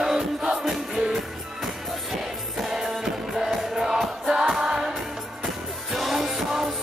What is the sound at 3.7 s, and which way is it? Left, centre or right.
Music, centre.